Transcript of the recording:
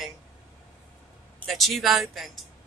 That you've opened.